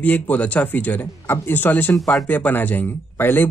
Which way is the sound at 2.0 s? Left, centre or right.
Centre.